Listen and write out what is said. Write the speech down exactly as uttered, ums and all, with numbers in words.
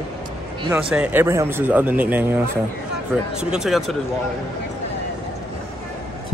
You know what I'm saying? Abraham is his other nickname, you know what I'm saying? For real. So we're gonna take y'all to this wall right here.